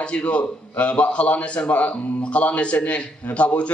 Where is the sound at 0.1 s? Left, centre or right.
Left.